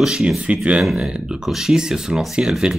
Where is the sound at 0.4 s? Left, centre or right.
Centre.